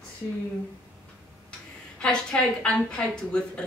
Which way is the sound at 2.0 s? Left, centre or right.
Centre.